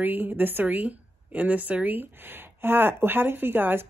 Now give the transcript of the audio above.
The Sri in the Sri. How have you guys